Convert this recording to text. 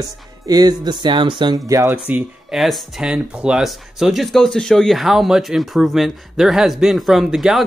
Is the Samsung Galaxy S10 Plus. So it just goes to show you how much improvement there has been from the Galaxy.